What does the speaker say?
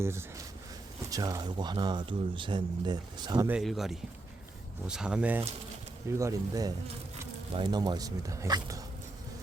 자, 요거 하나, 둘, 셋, 넷, 3회 1가리. 뭐 3회 1가리인데 많이 넘어와 있습니다. 이것도.